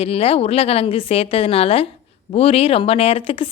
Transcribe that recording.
இதில் உருளைக்கிழங்கு சேர்த்ததுனால பூரி ரொம்ப நேரத்துக்கு.